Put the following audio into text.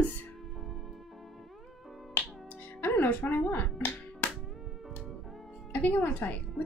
I don't know which one I want. I think I want tight.